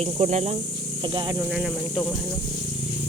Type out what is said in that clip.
Ko na lang. Pag-ano na naman tong ano.